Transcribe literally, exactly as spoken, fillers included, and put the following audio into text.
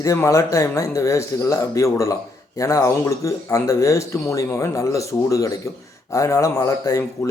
இதே மழை டைம்னால் இந்த வேஸ்ட்டுகளில் அப்படியே விடலாம். ஏன்னா அவங்களுக்கு அந்த வேஸ்ட்டு மூலியமாகவே நல்ல சூடு கிடைக்கும். அதனால் மழை டைம் குளிர்.